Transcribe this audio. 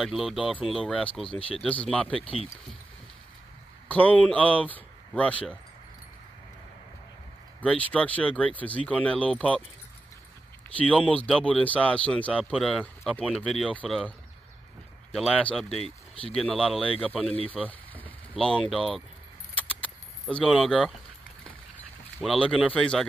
Like the little dog from Little Rascals and shit. This is my pit keep. Clone of Russia. Great structure, great physique on that little pup. She almost doubled in size since I put her up on the video for the last update. She's getting a lot of leg up underneath her. Long dog. What's going on, girl? When I look in her face, I can